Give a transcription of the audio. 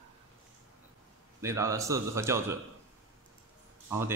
雷达的设置和校准，然后点。